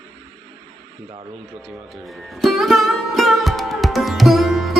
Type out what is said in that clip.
দারুণ প্রতিমা তৈরি।